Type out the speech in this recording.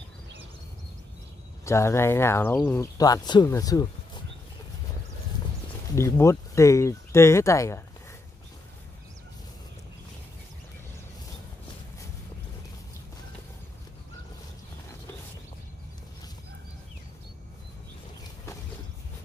Trời hôm nay nào nó cũng toàn sương là sương. Đi buốt tê tê hết tay cả.